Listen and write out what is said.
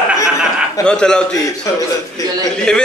Not allowed to eat. Even